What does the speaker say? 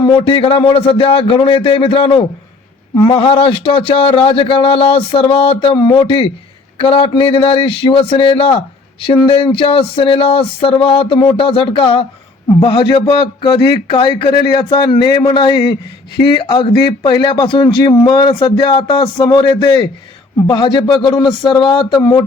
मोठी घडामोड सध्या घडून येते मित्रांनो. महाराष्ट्राच्या राजकारणाला सर्वात मोठी कलाटणी देणारी शिवसेनेला, शिंदेच्या सेनेला सर्वात मोठा झटका. भाजप कधी काय करेल याचा नेम नाही, ही अगदी पहिल्यापासूनची म्हण सध्या आता समोर येते. भाजपकडून सर्वात मोठा.